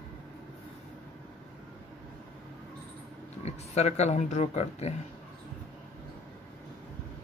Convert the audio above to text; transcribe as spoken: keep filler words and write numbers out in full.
तो एक सर्कल हम ड्रॉ करते हैं।